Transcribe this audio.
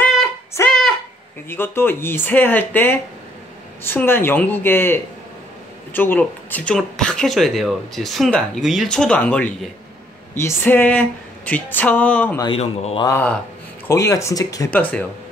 새! 이것도 이 새 할 때 순간 영국의 쪽으로 집중을 팍 해줘야 돼요. 이제 순간 이거 1초도 안 걸리게 이 새 뒤쳐 막 이런 거. 와, 거기가 진짜 개빡세요.